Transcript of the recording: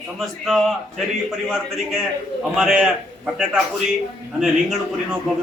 સમસ્ત શેરી પરિવાર તરીકે અમારે બટેટાપુરી અને રીંગણપુરીનો પ્રોગ્રામ.